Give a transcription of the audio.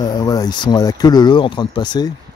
Voilà, ils sont à la queue leu-leu en train de passer.